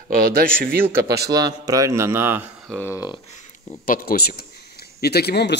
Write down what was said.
Дальше вилка пошла правильно на подкосик. И таким образом.